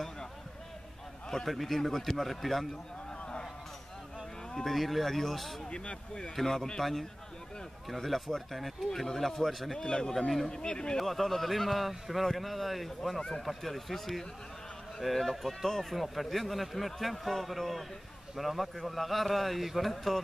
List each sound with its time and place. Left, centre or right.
1.5 s a man's voice: centre
4.6 s a man's voice: centre
6.4 s a man's voice: centre
6.8 s a man's voice: centre
9.0 s a man's voice: centre
9.5 s a man's voice: centre
9.8 s speech: left
11.0 s a man's voice: centre